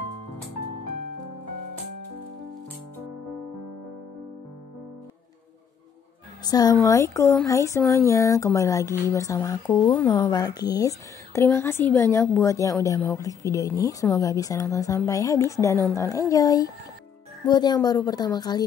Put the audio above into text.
Assalamualaikum, hai semuanya, kembali lagi bersama aku, Mama Balqis. Terima kasih banyak buat yang udah mau klik video ini, semoga bisa nonton sampai habis dan nonton enjoy. Buat yang baru pertama kali